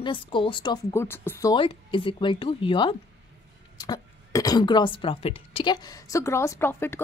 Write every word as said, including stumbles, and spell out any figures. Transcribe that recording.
Cost of goods sold is equal to your gross profit, ठीक है। सो gross profit को।